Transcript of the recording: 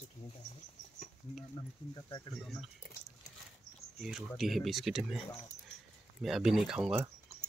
नमकीन का पैकेट दो ना। ये रोटी है, बिस्किट में। मैं अभी नहीं खाऊंगा।